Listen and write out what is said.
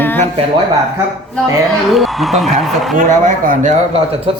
1,800 บาทครับ แต่ไม่รู้มันต้องขันสกรูเอาไว้ก่อนเดี๋ยวเราจะทด